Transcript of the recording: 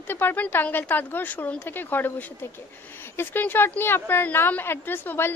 পারবেন টাঙ্গাইল তাঁতঘর শোরুম থেকে ঘরে বসে থেকে। স্ক্রিনশট নিয়ে আপনার নাম, অ্যাড্রেস, মোবাইল।